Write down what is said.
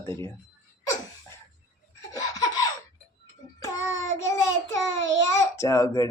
રહ્યો. ચોગડે.